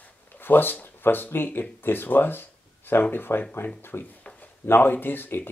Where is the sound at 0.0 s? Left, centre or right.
Left.